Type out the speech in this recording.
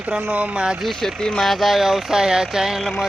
मित्रांनो, माझी शेती माझा व्यवसाय ह्या चॅनलमध्ये.